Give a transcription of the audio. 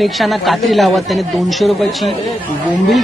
प्रेक्षांना कात्री लावत त्याने 200 रुपयाची बोंबील.